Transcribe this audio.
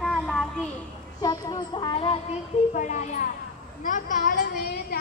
लागे, शत्रू धारा तीर्थी पडाया, न काळ वेळ.